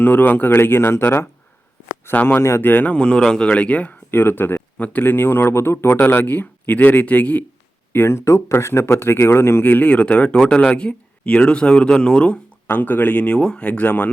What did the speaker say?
300 ಅಂಕಗಳಿಗೆ, ನಂತರ ಸಾಮಾನ್ಯ ಅಧ್ಯಯನ 300 ಅಂಕಗಳಿಗೆ ಇರುತ್ತದೆ. ಮತ್ತಿಲ್ಲಿ ನೀವು ನೋಡ್ಬೋದು, ಟೋಟಲ್ ಆಗಿ ಇದೇ ರೀತಿಯಾಗಿ ಎಂಟು ಪ್ರಶ್ನೆ ಪತ್ರಿಕೆಗಳು ನಿಮಗೆ ಇಲ್ಲಿ ಇರುತ್ತವೆ. ಟೋಟಲ್ ಆಗಿ 2100 ಅಂಕಗಳಿಗೆ ನೀವು ಎಕ್ಸಾಮನ್ನು.